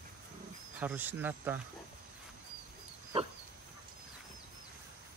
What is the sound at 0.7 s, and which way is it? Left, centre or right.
Speech, centre.